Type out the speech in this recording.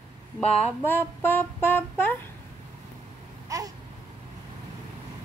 Ba ba ba ba ba.